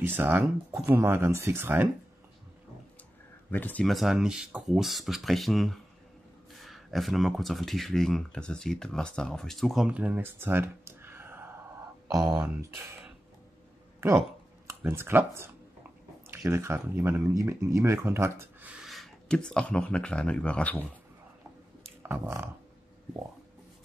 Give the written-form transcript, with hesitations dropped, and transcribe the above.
Ich sagen, gucken wir mal ganz fix rein. Ich werde jetzt die Messer nicht groß besprechen. Einfach nur mal kurz auf den Tisch legen, dass ihr seht, was da auf euch zukommt in der nächsten Zeit. Und ja, wenn es klappt, ich hätte gerade mit jemandem in E-Mail-Kontakt, gibt es auch noch eine kleine Überraschung. Aber, boah.